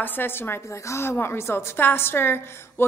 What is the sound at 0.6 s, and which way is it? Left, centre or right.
A woman's voice, left.